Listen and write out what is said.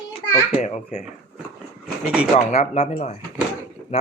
โอเค โอเค มีกี่กล่องนับให้หน่อย